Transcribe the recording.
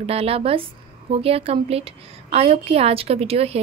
डाला, बस हो गया complete. I hope कि आज का वीडियो।